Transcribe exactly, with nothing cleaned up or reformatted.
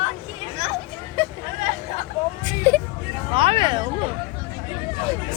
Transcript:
Abi oğlum.